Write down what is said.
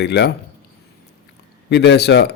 ഇല്ല. വിദേശ